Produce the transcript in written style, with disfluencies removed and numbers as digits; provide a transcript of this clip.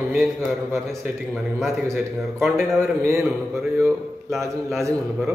Main गर्नुपर्ने setting भनेको माथिको सेटिङहरू कन्टेन्ट अवेर मेन हुनु पऱ्यो, यो लाजिम लाजिम हुनु पऱ्यो।